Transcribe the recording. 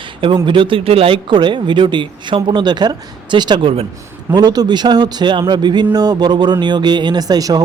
এবং ভিডিওটি একটি লাইক করে ভিডিওটি সম্পূর্ণ দেখার চেষ্টা করবেন। মূলত বিষয় হচ্ছে, আমরা বিভিন্ন বড় বড় নিয়োগে এনএসআই সহ।